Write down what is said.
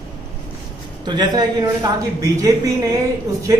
तो जैसा है कि इन्होंने कहा कि बीजेपी ने उस क्षेत्र।